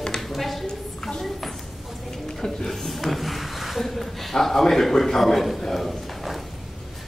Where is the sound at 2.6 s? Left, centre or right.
Centre.